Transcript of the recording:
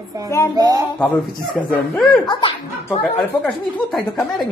Zęby. Paweł wyciska zęby? O tak. Pokaż, ale pokaż mi tutaj, do kamery.